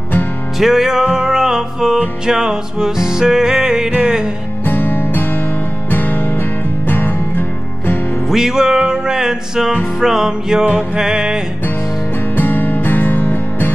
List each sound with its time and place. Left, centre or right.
0.6 s music: centre
4.6 s music: left
8.3 s music: centre
12.4 s music: left